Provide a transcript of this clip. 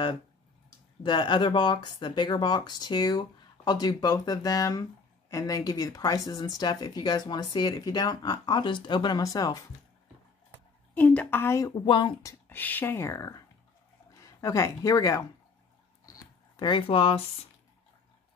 The other box, the bigger box too. I'll do both of them and then give you the prices and stuff if you guys want to see it. If you don't, I'll just open it myself. And I won't share. Okay, here we go. Fairy floss.